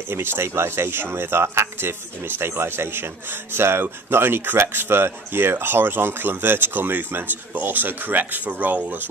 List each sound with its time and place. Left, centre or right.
0.1 s speech: right